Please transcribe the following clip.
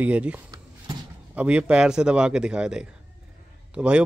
है जी। अब ये पैर से दबा के दिखाया देख। तो भाई।